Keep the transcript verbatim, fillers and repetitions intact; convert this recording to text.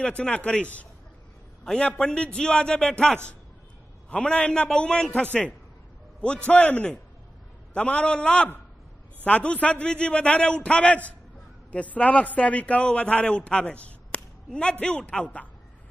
રચના કરીશ. અહીંયા પંડિતજીઓ આજે બેઠા છે, હમણાં એમના બહુમાન થશે. પૂછો એમને, તમારો લાભ સાધુ સાધ્વીજી વધારે ઉઠાવે છે કે શ્રાવક શ્રાવિકાઓ વધારે ઉઠાવે છે? નથી ઉઠાવતા.